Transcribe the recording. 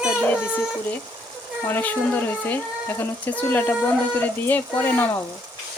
দিয়ে দিছি উপরে, অনেক সুন্দর হয়েছে। এখন হচ্ছে চুলাটা বন্ধ করে দিয়ে পরে নামাবো।